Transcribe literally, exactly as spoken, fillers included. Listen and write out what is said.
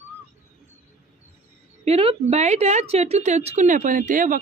మీరు బయట చెట్లు తెచ్చుకునే పనితే.